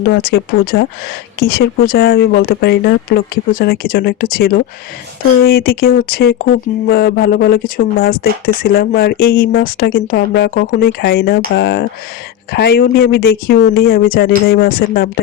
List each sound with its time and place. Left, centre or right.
0.1 s speech: left